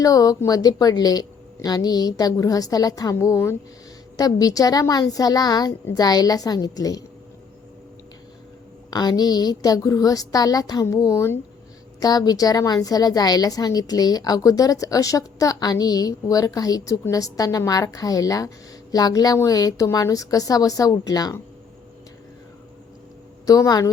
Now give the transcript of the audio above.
लोक मध्ये पडले आणि त्या गृहस्थाला थांबवून त्या बिचाऱ्या माणसाला जायला सांगितले. आणि त्या गृहस्थाला थांबवून त्या बिचाऱ्या माणसाला जायला सांगितले. अगोदरच अशक्त आणि वर काही चूक नसताना मार खायला लागल्यामुळे तो माणूस कसाबसा उठला. तो माणूस.